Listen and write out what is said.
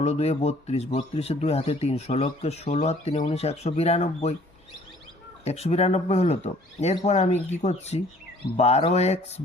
দুয়ে 32, 32-এ 2 হাতে 3, 16কে 16 আর 3 19, 192, 192 হলো তো। এরপর আমি কি করছি, 12 এক্স।